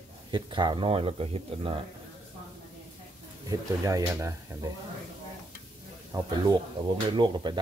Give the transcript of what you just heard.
ເຫັດຂາວນ້ອຍ ແລ້ວກໍເຫັດອັນນ່າ ເຫັດຕົວໃຫຍ່ຫັ້ນນະ ຫັ້ນເດ້. ເຮົາໄປລວກ ບໍ່ແມ່ນລວກ ເຮົາໄປ